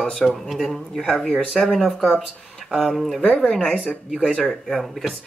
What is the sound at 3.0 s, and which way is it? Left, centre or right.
Speech, centre.